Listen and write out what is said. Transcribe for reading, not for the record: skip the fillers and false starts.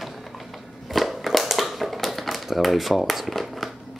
Travaille fort, en tout cas.